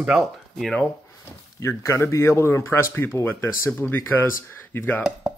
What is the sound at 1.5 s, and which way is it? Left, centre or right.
Speech, left.